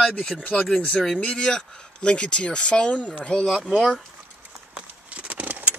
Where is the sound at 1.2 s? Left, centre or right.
Centre.